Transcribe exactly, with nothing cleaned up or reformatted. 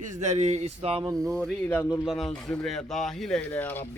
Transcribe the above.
Bizleri İslam'ın nuru ile nurlanan zümreye dahil eyle ya Rabbi.